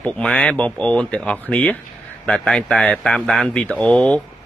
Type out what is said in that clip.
ពុកម៉ែបងប្អូនទាំងអស់គ្នាដែលតែងតែតាមដានវីដេអូ។